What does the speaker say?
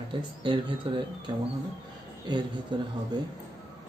এর ভেতরে কেমন হবে? এর ভেতরে হবে।